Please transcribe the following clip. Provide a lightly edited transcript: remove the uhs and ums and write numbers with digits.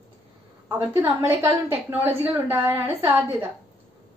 അവർക്ക് നമ്മളെക്കാളും ടെക്നോളജികൾ ഉണ്ടാകാനാണ് സാധ്യത.